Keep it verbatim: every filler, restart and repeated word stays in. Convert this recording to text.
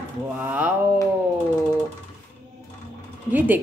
Wow, ये देख।